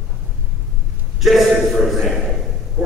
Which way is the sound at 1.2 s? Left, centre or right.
Centre.